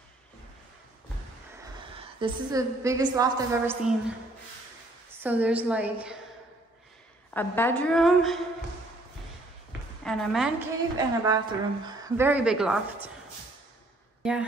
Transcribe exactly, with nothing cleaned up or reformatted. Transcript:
This is the biggest loft I've ever seen. So there's like a bedroom and a man cave and a bathroom. Very big loft. Yeah.